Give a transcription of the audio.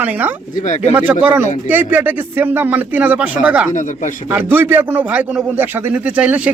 Running না? জি ভাই, ডিম বাচ্চা করানো। এই পেয়ারটা কি সেম দাম, মানে 3500 টাকা? 3500। আর দুই পেয়ার কোনো ভাই কোনো বন্ধু একসাথে নিতে চাইলে সে